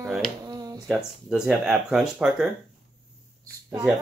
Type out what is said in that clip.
Right. Does he have ab crunch, Parker? Does he have